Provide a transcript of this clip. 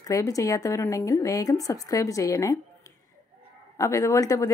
Subscribe ചെയ്യാത്തവരുണ്ടെങ്കിൽ വേഗം subscribe ചെയ്യണേ. അപ്പോൾ ഇതുപോലത്തെ പുതിയ